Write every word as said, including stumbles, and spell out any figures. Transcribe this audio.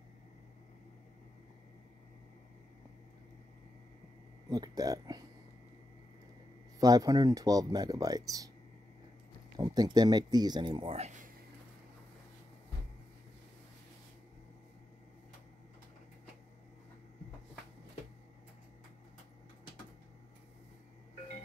Look at that. five hundred twelve megabytes. Don't think they make these anymore.